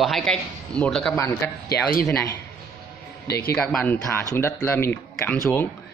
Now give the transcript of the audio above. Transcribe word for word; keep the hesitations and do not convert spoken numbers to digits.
Có hai cách, một là các bạn cắt chéo như thế này để khi các bạn thả xuống đất là mình cắm xuống.